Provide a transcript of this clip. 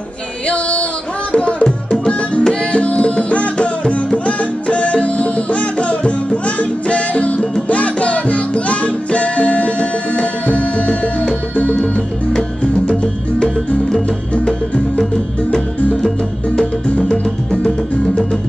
Iyo.